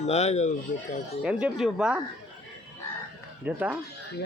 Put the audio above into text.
ఎంత చెప్తావుపా జత?